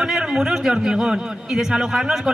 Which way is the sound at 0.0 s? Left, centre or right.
Centre.